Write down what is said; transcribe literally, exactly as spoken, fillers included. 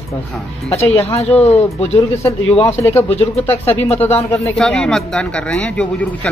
हाँ। अच्छा, यहाँ जो बुजुर्ग से युवाओं से लेकर बुजुर्ग तक सभी मतदान करने के लिए सभी मतदान कर रहे हैं। जो बुजुर्ग चल।